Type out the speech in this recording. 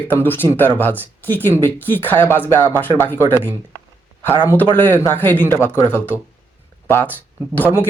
দেখতাম দুশ্চিন্তার ভাঁজ, কি কিনবে, কি খায়া বাঁচবে মাসের বাকি কয়টা দিন। আর আম্মু তো পারলে না খাইয়ে দিনটা পাত করে ফেলতো। 5, ধর্মকে।